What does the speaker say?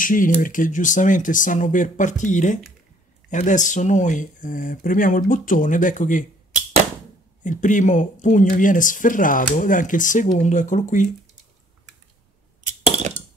Vicini perché giustamente stanno per partire e adesso noi premiamo il bottone ed ecco che il primo pugno viene sferrato ed anche il secondo, eccolo qui.